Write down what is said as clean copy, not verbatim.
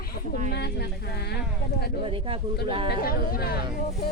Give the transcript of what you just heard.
ขอบคุณมากนะคะ สวัสดีค่ะคุณ กระโดดไปกระโดดมา โอเค